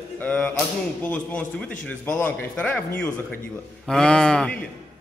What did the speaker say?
Одну полость полностью вытащили с болванкой, и вторая в нее заходила. Они просверлили.